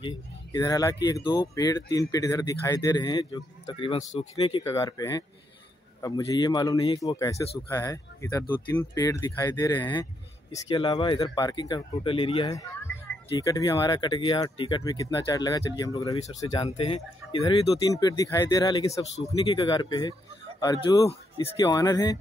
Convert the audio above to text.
इधर हालांकि एक दो पेड़ तीन पेड़ इधर दिखाई दे रहे हैं जो तकरीबन सूखने की कगार पे हैं। अब मुझे ये मालूम नहीं है कि वो कैसे सूखा है। इधर दो तीन पेड़ दिखाई दे रहे हैं। इसके अलावा इधर पार्किंग का टोटल एरिया है। टिकट भी हमारा कट गया और टिकट में कितना चार्ज लगा चलिए हम लोग रवि सर से जानते हैं। इधर भी दो तीन पेड़ दिखाई दे रहा है लेकिन सब सूखने की कगार पे है। और जो इसके ऑनर हैं।